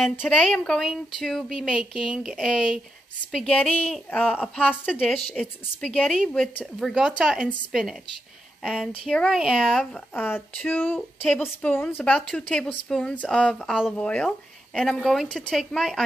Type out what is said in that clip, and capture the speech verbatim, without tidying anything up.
And today I'm going to be making a spaghetti, uh, a pasta dish. It's spaghetti with ricotta and spinach. And here I have uh, two tablespoons, about two tablespoons of olive oil. And I'm going to take my